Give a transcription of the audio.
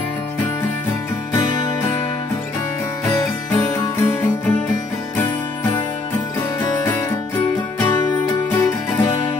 (no speech)